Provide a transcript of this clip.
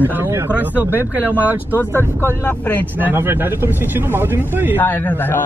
O Cross deu bem porque ele é o maior de todos, então ele ficou ali na frente, né? Não, na verdade eu tô me sentindo mal de não estar aí. Ah, é verdade.